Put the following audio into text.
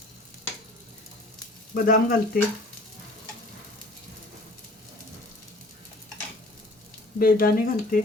बदाम घालते, बेदाणे घालते.